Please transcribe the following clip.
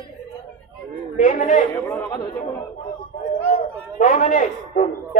3 minute, 2 minute.